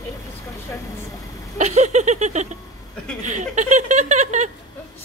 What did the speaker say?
It's my friends.